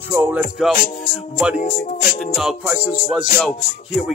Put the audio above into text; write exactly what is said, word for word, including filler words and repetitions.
Control, let's go. What do you think the fentanyl crisis was, yo? Here we